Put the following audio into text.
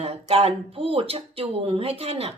การพูดชักจูงให้ท่าน